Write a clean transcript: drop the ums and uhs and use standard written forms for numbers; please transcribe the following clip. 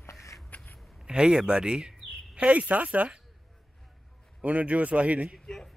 Hey buddy. Hey, sasa. Unajua Swahili?